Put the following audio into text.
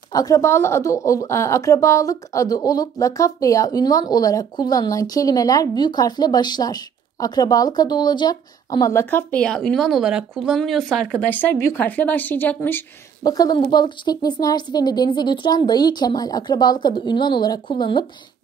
Akrabalık adı olup lakap veya ünvan olarak kullanılan kelimeler büyük harfle başlar. Akrabalık adı olacak ama lakap veya ünvan olarak kullanılıyorsa arkadaşlar büyük harfle başlayacakmış. Bakalım bu balıkçı teknesini her seferinde denize götüren Dayı Kemal akrabalık adı ünvan olarak kullanılıp